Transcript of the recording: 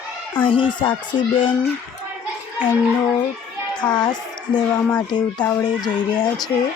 અહીં સાક્ષીબેન એમનો તાસ લેવા માટે ઉતાવળે જઈ રહ્યા છે.